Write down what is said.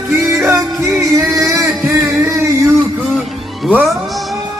キラ消えてゆく。